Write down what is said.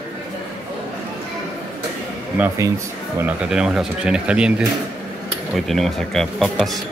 Muffins. Bueno, acá tenemos las opciones calientes. Hoy tenemos acá papas.